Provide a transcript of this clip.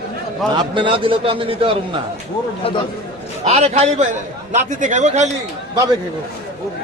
আপনি না দিলে তো আমি নিতে পারব না। আরে খালি নাতিতে খাইবো, খালি বাবে খাইবো।